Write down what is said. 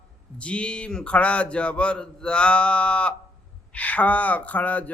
Gym খাড়া জবর জা, হা খাড়া।